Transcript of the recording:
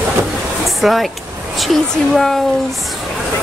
It's like cheesy rolls.